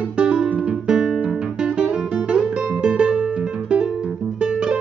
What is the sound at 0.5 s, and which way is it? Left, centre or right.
Guitar, right.